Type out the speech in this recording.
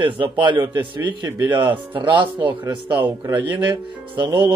Запалювати свічі біля Страсного Хреста України, встановлено.